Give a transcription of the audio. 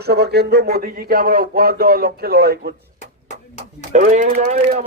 লোকসভা কেন্দ্র মোদিজিকে আমরা উপহার দেওয়ার লক্ষ্যে লড়াই করছি এবং এই লড়াই।